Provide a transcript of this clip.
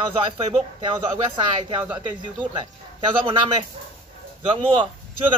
Dõi Facebook, theo dõi website, theo dõi kênh YouTube này, theo dõi một năm đi rồi mua, chưa cần.